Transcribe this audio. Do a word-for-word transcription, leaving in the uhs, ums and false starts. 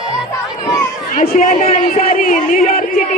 Ashiyana Ansari, न्यूयॉर्कची.